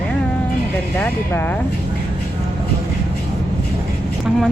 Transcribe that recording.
Ayan, ganda, di ba? Ang